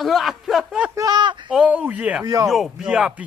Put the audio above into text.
Oh yeah. Yo, yo, be happy.